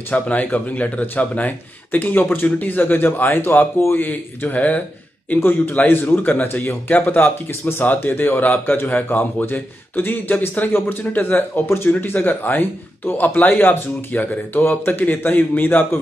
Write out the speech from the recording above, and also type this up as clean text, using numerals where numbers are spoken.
अच्छा बनाएं, covering letter अच्छा बनाएं। लेकिन ये अपॉर्चुनिटीज़ अगर जब आएँ तो आपको ये जो है इनको यूटिलाइज ज़रूर करना चाहिए। क्या पता आपकी किस्मत साथ दे दे और आपका जो है काम हो जाए। तो जी जब इस तरह की अपॉर्चुनिटीज़ अगर आएँ तो अप्लाई आप ज़रूर किया करें। तो अब तक के लिए इतना ही। उम्मीद है आपको।